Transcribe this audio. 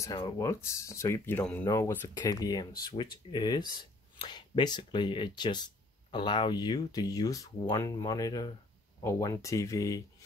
How it works. So if you don't know what the KVM switch is, basically it just allows you to use one monitor or one TV.